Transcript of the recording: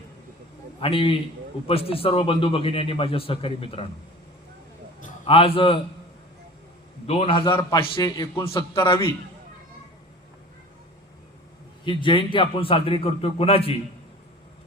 आणि उपस्थित सर्व बंधू भगिनी आणि माझ्या सहकारी मित्रांनो, आज 2569वी ही जयंती आपण साजरी करतोय. कुणाची?